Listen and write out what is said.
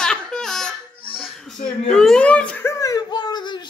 Who wants to be a part of this?